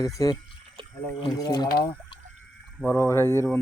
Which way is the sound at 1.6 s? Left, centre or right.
Left.